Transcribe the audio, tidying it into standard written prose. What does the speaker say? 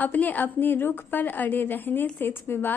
अपने अपने रुख पर अड़े रहने से इस विवाद।